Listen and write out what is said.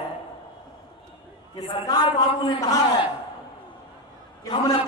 कि सरकार बाबू ने कहा है कि हमने।